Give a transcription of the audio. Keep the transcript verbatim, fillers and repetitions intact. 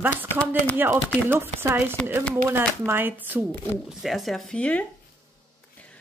Was kommt denn hier auf die Luftzeichen im Monat Mai zu? Uh, sehr, sehr viel.